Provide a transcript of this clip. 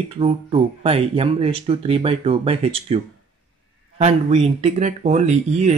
8 root 2 pi m raised to 3 by 2 by h cube. And we integrate only e.